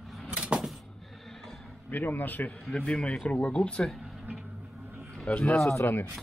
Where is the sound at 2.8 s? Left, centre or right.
Centre.